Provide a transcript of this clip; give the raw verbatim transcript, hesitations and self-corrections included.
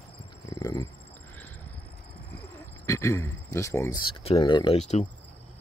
And then this one's turning out nice too.